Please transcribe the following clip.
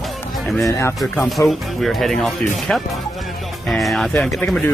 And then after Kampot, we are heading off to Kep. And I think I'm gonna do